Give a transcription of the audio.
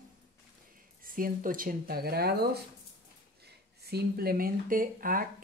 180 grados, simplemente a